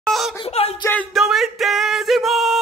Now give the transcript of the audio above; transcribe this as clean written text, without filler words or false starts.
Al 120esimo!